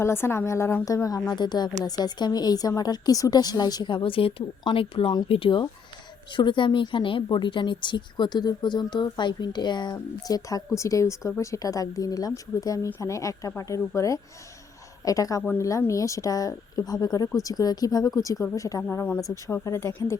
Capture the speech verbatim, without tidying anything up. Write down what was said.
ভালো আছেন। আমি আল্লাহর রহমতে এবং আপনাদের দয়া ভালো আছি। আজকে আমি এই জামাটার কিছুটা সেলাই শেখাবো, যেহেতু অনেক লং ভিডিও। শুরুতে আমি এখানে বডিটা নিচ্ছি, কতদূর পর্যন্ত পাইপিং যে থাক কুচিটা ইউজ করবো সেটা দাগ দিয়ে নিলাম। শুরুতে আমি এখানে একটা পাটের উপরে একটা কাপড় নিলাম, নিয়ে সেটা এভাবে করে কুচি করে কিভাবে কুচি করবো সেটা আপনারা মনোযোগ সহকারে দেখেন।